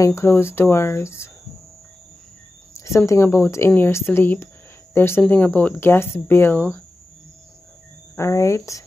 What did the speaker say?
Closed doors. Something about in your sleep. There's something about gas bill. All right.